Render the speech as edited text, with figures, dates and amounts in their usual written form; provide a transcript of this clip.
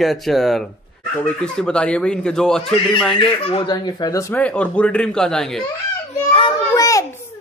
Catcher. तो भाई किस्ती बता रही है भाई इनके जो अच्छे ड्रीम आएंगे वो जाएंगे फेदर्स में और बुरे ड्रीम कहाँ जाएंगे? वेब्स।